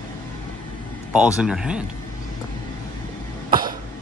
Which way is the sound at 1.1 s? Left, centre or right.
Centre.